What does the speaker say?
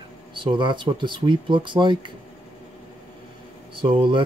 So that's what the sweep looks like. So